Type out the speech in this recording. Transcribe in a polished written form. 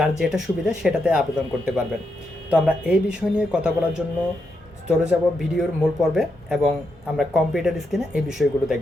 যেটা সুবিধা সেটাতে আবেদন করতে পারবেন। তো আমরা এই বিষয় নিয়ে কথা বলার জন্য চলে যাব ভিডিওর মূল পর্বে এবং আমরা কম্পিউটার স্ক্রিনে এই বিষয়গুলো দেখব।